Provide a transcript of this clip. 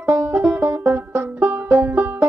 (no speech)